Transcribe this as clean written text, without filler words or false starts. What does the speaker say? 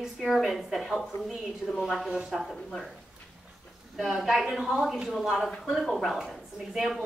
Experiments that help to lead to the molecular stuff that we learned. The Guyton and Hall gives you a lot of clinical relevance, some examples.